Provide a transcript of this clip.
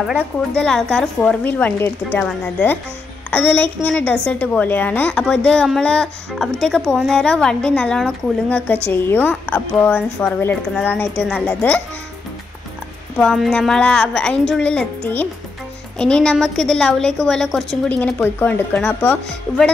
അവിടെ കൂടുതൽ ആൾക്കാർ ഫോർ വീൽ വണ്ടി എടുത്തിട്ടാണ് വന്നത്. അത് ലൈക്ക് ഇങ്ങനെ ഡെസേർട്ട് പോലെയാണ്. അപ്പോൾ ഇത് നമ്മൾ അവിടത്തേക്ക് പോകുന്നേരം വണ്ടി നല്ലോണം കുലുങ്ങൊക്കെ ചെയ്യും. അപ്പോൾ ഫോർ വീൽ എടുക്കുന്നതാണ് ഏറ്റവും നല്ലത്. അപ്പം നമ്മൾ അതിന്റെ ഉള്ളിലെത്തി. ഇനി നമുക്കിത് ലവ് ലേക്ക് പോലെ കുറച്ചും കൂടി ഇങ്ങനെ പോയിക്കൊണ്ടിരിക്കണം. അപ്പോൾ ഇവിടെ.